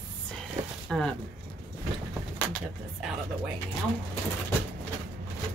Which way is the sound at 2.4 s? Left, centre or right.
Centre.